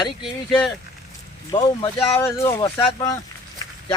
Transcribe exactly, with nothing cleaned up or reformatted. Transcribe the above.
કેવી છે, બહુ મજા આવે છે. વરસાદ પણ.